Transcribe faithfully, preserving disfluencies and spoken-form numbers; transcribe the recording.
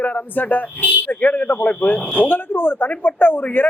அமித்ஷாட்ட. இந்த கேடுகட்ட பொழைப்பு. உங்களுக்கு ஒரு தனிப்பட்ட ஒரு இறை.